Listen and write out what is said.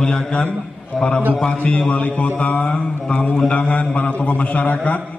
Muliakan para bupati, wali kota, tamu undangan, para tokoh masyarakat.